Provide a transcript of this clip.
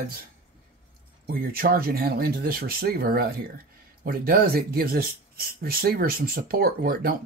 Where your charging handle into this receiver right here. What it does, it gives this receiver some support where it don't